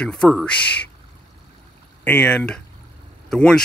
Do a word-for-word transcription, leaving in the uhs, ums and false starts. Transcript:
First. And the one